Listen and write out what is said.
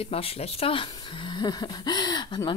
Geht mal schlechter. An